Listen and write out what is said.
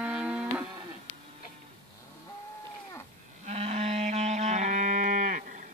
(no speech)